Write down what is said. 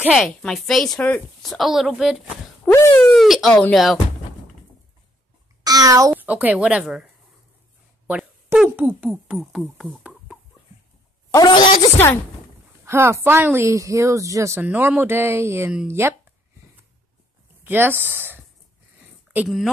Okay, my face hurts a little bit. Whee! Oh no. Ow. Okay, whatever. What? Boop, boop, boop, boop, boop, boop, boop. Oh no, not this time! Huh, finally, it was just a normal day, and yep. Just ignore.